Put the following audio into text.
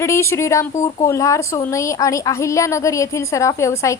श्रीरामपूर, कोल्हार, सोनई आणि अहिल्यानगर येथील सराफ व्यावसायिक.